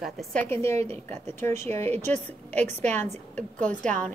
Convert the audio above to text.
Got the secondary, then you've got the tertiary. It just expands, goes down.